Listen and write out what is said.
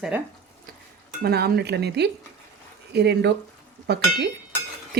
సరే, మన ఆమ్లెట్లు అనేది ఈ రెండో పక్కకి.